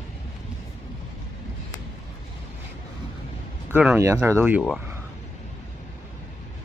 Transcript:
各种颜色都有啊。